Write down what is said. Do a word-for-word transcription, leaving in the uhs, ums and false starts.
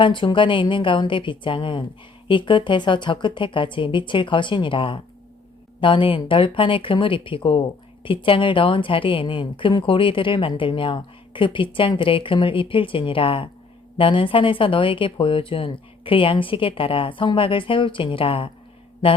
중간에 있는 가운데 빗장은 이 끝에서 저 끝에까지 미칠 것이니라. 너는 널판에 금을 입히고 빗장을 넣은 자리에는 금고리들을 만들며 그 빗장들에 금을 입힐지니라. 너는 산에서 너에게 보여준 그 양식에 따라 성막을 세울지니라.